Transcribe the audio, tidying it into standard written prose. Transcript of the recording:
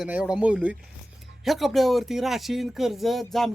नाही एवढा मौलू. ह्या कपड्यावरती राशीन, कर्जत, जाम.